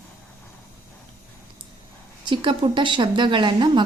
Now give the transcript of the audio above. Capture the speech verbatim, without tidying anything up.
ಚಿಕ್ಕ ಪುಟ್ಟ ಶಬ್ದಗಳನ್ನು.